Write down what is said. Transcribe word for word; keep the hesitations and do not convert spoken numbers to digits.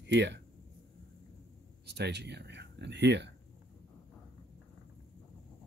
Here, staging area, and here.